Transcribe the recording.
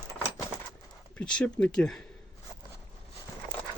Підшипники.